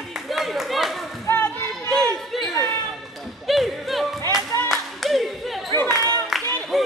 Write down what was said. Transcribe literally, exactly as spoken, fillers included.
Defense! Defense! Defense! Hands up! Defense! Rebound! Get it!